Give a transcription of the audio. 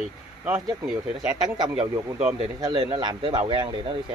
Nó rất nhiều thì nó sẽ tấn công vào ruột con tôm, thì nó sẽ lên nó làm tế bào gan thì nó sẽ.